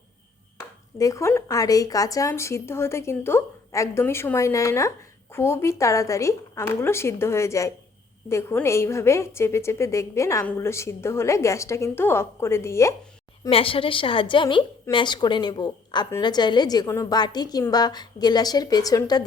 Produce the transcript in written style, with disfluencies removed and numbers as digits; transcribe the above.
দেখুন, আর এই কাঁচা আম সিদ্ধ হতে কিন্তু একদমই সময় নেয় না, খুবই তাড়াতাড়ি আমগুলো সিদ্ধ হয়ে যায়। দেখুন, এইভাবে চেপে চেপে দেখবেন আমগুলো সিদ্ধ হলে গ্যাসটা কিন্তু অফ করে দিয়ে ম্যাশারের সাহায্যে আমি ম্যাশ করে নেব। আপনারা চাইলে যে কোনো বাটি কিংবা গেলাসের পেছনটা।